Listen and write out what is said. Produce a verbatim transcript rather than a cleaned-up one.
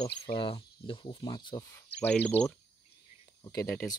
Of uh, the hoof marks of wild boar. Okay, that is.